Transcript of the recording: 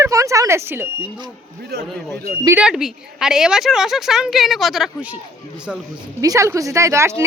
কোন সাউন্ড এসেছিল? কিন্তু B.B. আর এবছর অশোক সাউন্ডকে এনে কতটা খুশি? বিশাল খুশি। বিশাল খুশি, তাই তো? আর।